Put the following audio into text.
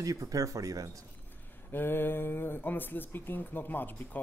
Did you prepare for the event? Honestly speaking, not much, because